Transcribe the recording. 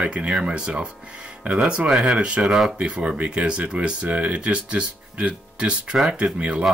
I can hear myself. Now that's why I had it shut off before, because it was it just distracted me a lot.